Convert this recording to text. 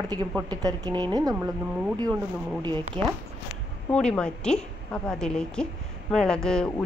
അപ്പോഴത്തേക്കും പൊട്ടിത്തെറിക്കുന്നതിന് നമ്മളൊന്ന് മൂടി കൊണ്ടൊന്ന് മൂടി വയ്ക്കുക. മൂടി മാറ്റി. അപ്പോൾ അതിലേക്ക് മുളക്,